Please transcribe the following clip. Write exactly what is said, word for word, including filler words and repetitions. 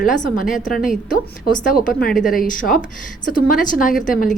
So ಮನೆ ಹತ್ರನೇ ಇತ್ತು, ಹೊಸದಾಗಿ ಓಪನ್ ಮಾಡಿದ್ದಾರೆ ಈ ಶಾಪ್. ಸೊ ತುಂಬಾ ಚೆನ್ನಾಗಿರುತ್ತೆ ಮಲ್ಲಿಗೆ.